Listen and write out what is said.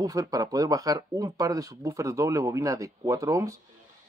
Woofer para poder bajar un par de subwoofers doble bobina de 4 ohms.